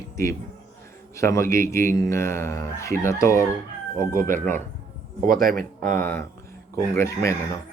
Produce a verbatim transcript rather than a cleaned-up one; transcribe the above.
Sa magiging ah, senator o gobernador. What I mean, ah, congressman, ano?